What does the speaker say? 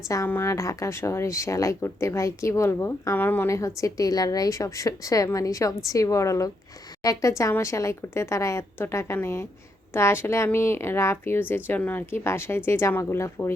জামা ঢাকা শহরে সেলাই করতে ভাই কি বলবো, আমার মনে হচ্ছে টেলাররাই মানে সবচেয়ে বড় লোক। একটা জামা সেলাই করতে তারা এত টাকা নেয়। তো আসলে আমি রাফ ইউজের জন্য আর কি বাসায় যে জামাগুলো পরি।